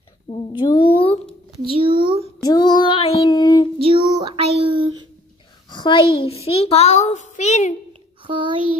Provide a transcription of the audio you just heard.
Ju. Ju. Ju'in. Ju'in. Khayfi. Khawfin. Khayfin.